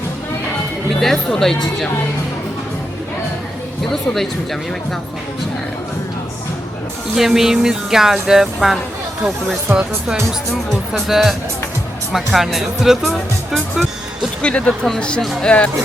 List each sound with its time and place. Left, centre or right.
0.9 s speech: centre
3.8 s speech: centre
7.2 s speech: centre
9.7 s speech: right
11.1 s speech: centre
14.4 s speech: centre